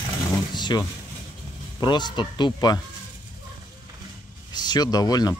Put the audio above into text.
Вот все. Просто тупо. Все довольно.